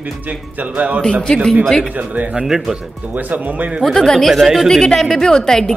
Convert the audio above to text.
ढिंचिक चल रहा है और लवली लवली वाले भी चल रहे हैं। 100%। तो वैसा मुंबई में वो तो गणेश चतुर्थी के टाइम पे भी होता है।